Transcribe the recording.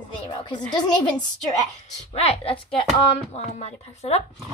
Zero, because it doesn't even stretch. Right, let's get on while Maddie packs it up.